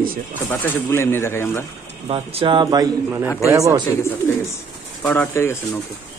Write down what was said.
বাচ্চা সবগুলো এমনি দেখাই আমরা। বাচ্চা ভাই মানে ভয়াবহ আটকে গেছে, আটকে গেছে, পাড়া আটকে গেছে নৌকে।